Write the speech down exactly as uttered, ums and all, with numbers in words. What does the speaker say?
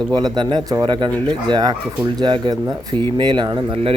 അതുപോലെ തന്നെ ചോരക്കണ്ണിൽ Jack, full Jack എന്ന ഫീമെയിലാണ്. നല്ലൊരു.